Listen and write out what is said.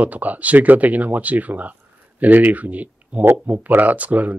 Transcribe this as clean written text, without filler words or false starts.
とか宗教的なモチーフがレリーフにもっぱら作られるん。